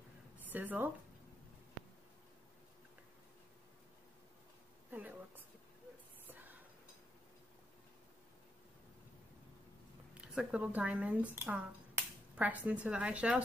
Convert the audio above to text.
Sizzle. And it looks like this. It's like little diamonds pressed into the eyeshadow.